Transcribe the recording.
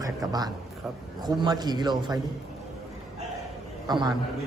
ขัดกลับบ้าน ครับ คุมมากี่กิโลไฟต์นี้ ประมาณ